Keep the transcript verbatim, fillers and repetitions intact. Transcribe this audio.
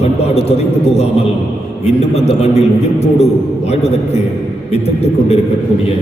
பண்பாடு தொலைந்து போகாமல் இன்னும் அந்த மண்ணில் உயிர்ப்போடு வாழ்வதற்கு வித்திட்டுக் கொண்டிருக்கக்கூடிய.